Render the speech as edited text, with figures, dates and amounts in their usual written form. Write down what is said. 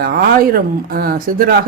1000 சிதறாக.